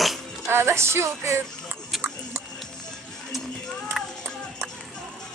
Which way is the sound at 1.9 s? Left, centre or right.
Centre.